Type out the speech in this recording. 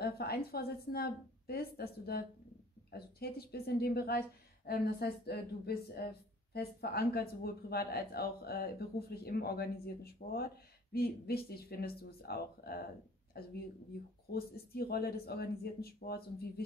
Vereinsvorsitzender bist, dass du da also tätig bist in dem Bereich. Das heißt, du bist fest verankert, sowohl privat als auch beruflich im organisierten Sport. Wie wichtig findest du es auch, also wie groß ist die Rolle des organisierten Sports und wie